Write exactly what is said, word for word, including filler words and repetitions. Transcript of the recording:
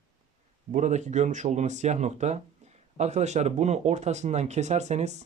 Buradaki görmüş olduğunuz siyah nokta. Arkadaşlar, bunu ortasından keserseniz.